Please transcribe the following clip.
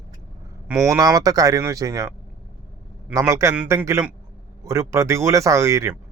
മൂന്നാമത്തെ കാര്യം എന്ന് വെച്ച് കഴിഞ്ഞാൽ, നമ്മൾക്ക് എന്തെങ്കിലും ഒരു പ്രതികൂല സാഹചര്യം.